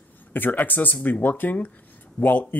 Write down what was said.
If you're excessively working while